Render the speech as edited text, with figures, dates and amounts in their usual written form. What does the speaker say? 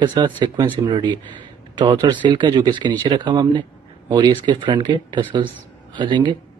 के साथ sequence embroidery. Trouser silk है जो कि इसके नीचे रखा हुआ हमने, और ये इसके फ्रंट के टसल्स आ जाएंगे।